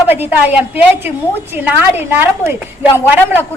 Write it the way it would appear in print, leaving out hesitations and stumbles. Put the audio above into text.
திரௌபதி தான். என் பேச்சு, மூச்சு, நாடி, நரம்பு, என் உடம்புல.